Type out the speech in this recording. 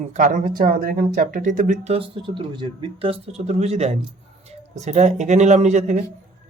কারণ হচ্ছে আমাদের এখানে চ্যাপ্টারটিতে বৃত্তস্থ চতুর্ভুজের, বৃত্তস্থ চতুর্ভুজই দেয়নি, তো সেটা এঁকে নিলাম নিজে থেকে।